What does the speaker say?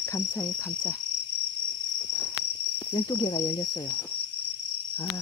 감사해, 감사. 12개가 열렸어요.